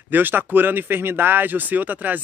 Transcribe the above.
Deus está curando enfermidade, o Senhor está trazendo.